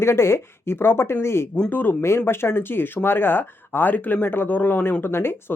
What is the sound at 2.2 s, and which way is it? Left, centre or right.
Speech, left.